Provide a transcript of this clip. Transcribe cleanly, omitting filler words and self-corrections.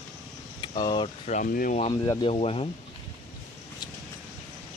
और सामने आम लगे हुए हैं।